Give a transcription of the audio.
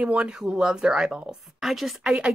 Anyone who loves their eyeballs. I